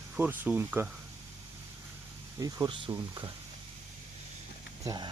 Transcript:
Форсунка. І форсунка. Так.